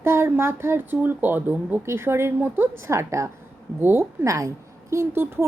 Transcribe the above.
তার মাথার চুল কদম্ব কেশরের মতন ছাঁটা, গোঁফ নাই, কিন্তু।